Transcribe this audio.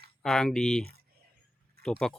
อ่างดี ตัวประ